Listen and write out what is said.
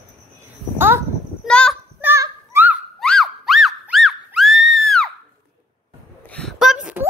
Oh, no, no, no, no, no, no! Bob Esponja!